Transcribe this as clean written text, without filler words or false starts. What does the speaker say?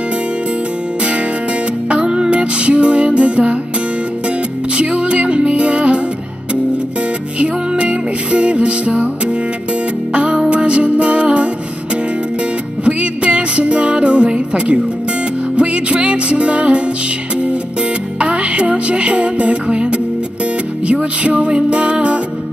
I met you in the dark, but you lit me up. You made me feel as though I was enough. We danced the night away. Thank you. We drank too much. I held your hair back when you were throwing up.